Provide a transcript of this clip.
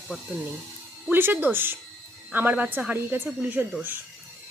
পত্তর নেই। পুলিশের দোষ, আমার বাচ্চা হারিয়ে গেছে, পুলিশের দোষ।